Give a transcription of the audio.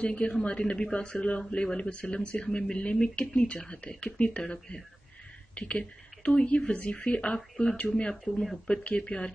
कि हमारे नबी पाक सल्लल्लाहु अलैहि वसल्लम से हमें मिलने में कितनी चाहत है, कितनी तड़प है, ठीक है। तो ये वजीफ़े आप जो मैं आपको मोहब्बत के प्यार।